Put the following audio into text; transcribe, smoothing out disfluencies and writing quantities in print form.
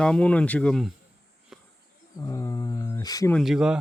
나무는 지금 심은 지가